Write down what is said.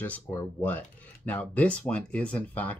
Or what? Now, this one is in fact